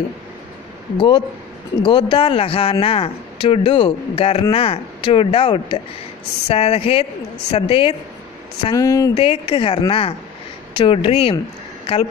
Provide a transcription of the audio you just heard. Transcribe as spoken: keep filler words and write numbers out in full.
गो गोता लगाना, to do, करना, to doubt. सहेत सदेत संदेह करना, to dream.